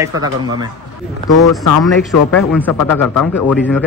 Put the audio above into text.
पता करूंगा मैं। तो सामने एक शॉप है, उनसे पता करता हूँ कि ओरिजिनल।